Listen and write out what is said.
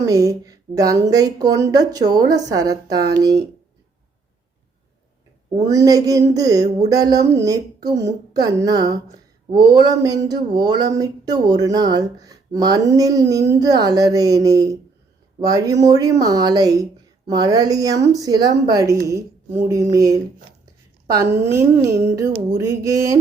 கங்கை கொண்ட சோழ சரத்தானே. உள்நெகிழ்ந்து உடலம் நெக்கு முக்கண்ணா ஓலமென்று ஓலமிட்டு ஒருநாள் மண்ணில் நின்று அலறேனே. வழிமொழி மாலை மழலியம் சிலம்படி முடிமேல். பண்ணின் நின்று உருகேன்.